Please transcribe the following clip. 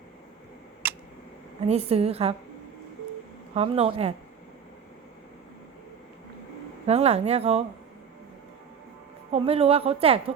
อันนี้ซื้อครับ พร้อม no ad หลังๆเนี่ยเขา ผมไม่รู้ว่าเขาแจกทุก